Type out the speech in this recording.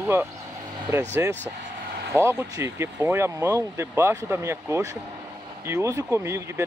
Tua presença, rogo-te que ponha a mão debaixo da minha coxa e use comigo de